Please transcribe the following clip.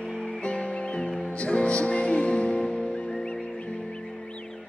Touch me.